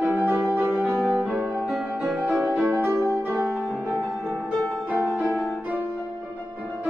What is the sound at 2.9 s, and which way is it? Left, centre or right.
Music, right.